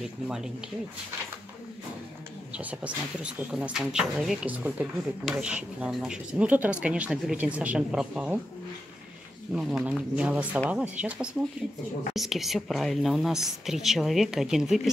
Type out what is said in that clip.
Не маленький, видите? Сейчас я посмотрю, сколько у нас там человек и сколько бюллетеней рассчитано на нашу. Ну, тот раз, конечно, бюллетень Сашин пропал. Ну, она не голосовала. Сейчас посмотрим. В списке все правильно. У нас три человека, один выписан.